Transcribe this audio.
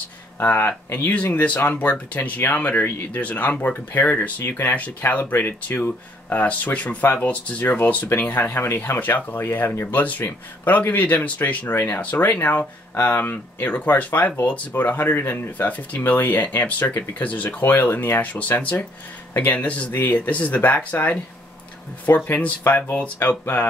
And using this onboard potentiometer, there's an onboard comparator, so you can actually calibrate it to switch from 5 volts to 0 volts depending on how much alcohol you have in your bloodstream. But I'll give you a demonstration right now. So right now, it requires 5 volts, about 150 milliamp circuit, because there's a coil in the actual sensor. Again, this is the back side. 4 pins, 5 volts out.